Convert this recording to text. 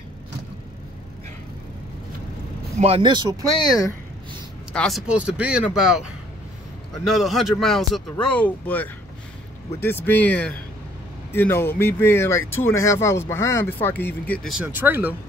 My initial plan, I was supposed to be in about another 100 miles up the road, but with this being, you know, me being like 2.5 hours behind before I can even get this young trailer.